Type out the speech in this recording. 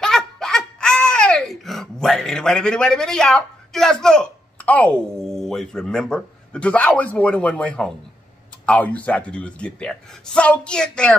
Hey! Wait a minute, wait a minute, wait a minute, y'all. You guys look. Always remember that there's always more than one way home. All you have to do is get there. So get there.